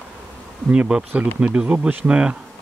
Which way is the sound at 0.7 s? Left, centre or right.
Centre.